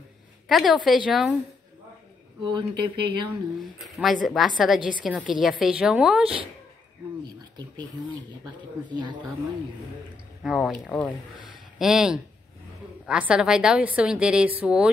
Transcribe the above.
Cadê o feijão? Hoje não tem feijão, não. Mas a senhora disse que não queria feijão hoje. Não, mas tem feijão aí, é basta cozinhar só amanhã. Olha, olha. Hein? A senhora vai dar o seu endereço hoje.